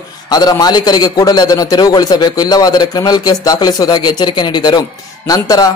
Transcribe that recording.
ಅದರ ಮಾಲೀಕರಿಗೆ ಕೂಡಲೇ ಅದನ್ನು ತೆರವುಗೊಳಿಸಬೇಕು, ಇಲ್ಲವಾದರೆ ಕ್ರಿಮಿನಲ್ ಕೇಸ್ ದಾಖಲಿಸುವುದಾಗಿ ಎಚ್ಚರಿಕೆ ನೀಡಿದರು. ನಂತರ.